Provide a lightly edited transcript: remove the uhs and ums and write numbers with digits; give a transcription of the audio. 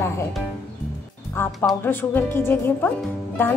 है। आप powder sugar की जगह पर दाने।